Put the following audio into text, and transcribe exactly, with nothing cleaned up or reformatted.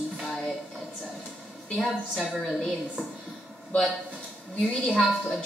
C five, E D S A. They have several lanes. But we really have to